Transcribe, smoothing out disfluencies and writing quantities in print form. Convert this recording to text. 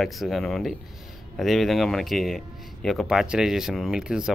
కానివ్వండి, అదేవిధంగా మనకి ఈ యొక్క పాశ్చరైజేషన్ మిల్క్.